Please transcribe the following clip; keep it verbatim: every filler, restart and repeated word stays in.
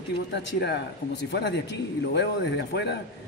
Deportivo Táchira como si fueras de aquí y lo veo desde afuera.